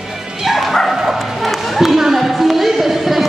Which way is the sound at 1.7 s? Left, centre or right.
Centre.